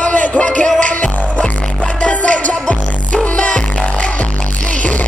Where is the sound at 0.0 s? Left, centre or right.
Left.